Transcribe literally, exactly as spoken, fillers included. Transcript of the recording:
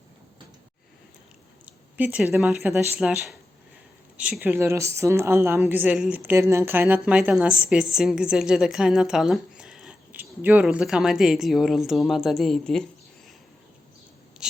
Bitirdim arkadaşlar. Şükürler olsun. Allah'ım güzelliklerinden kaynatmayı da nasip etsin. Güzelce de kaynatalım. Yorulduk ama değdi, yorulduğuma da değdi.